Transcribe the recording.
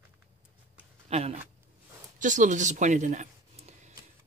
I don't know. Just a little disappointed in that.